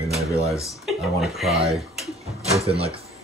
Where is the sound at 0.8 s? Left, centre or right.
Centre.